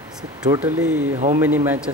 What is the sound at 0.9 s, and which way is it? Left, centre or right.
Speech, right.